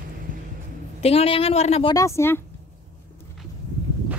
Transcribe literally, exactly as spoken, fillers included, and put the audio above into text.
Tinggal neangan warna bodasnya.